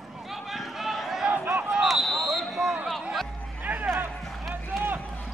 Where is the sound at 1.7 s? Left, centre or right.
Centre.